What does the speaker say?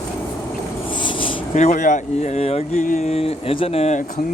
그리고 여기 예전에.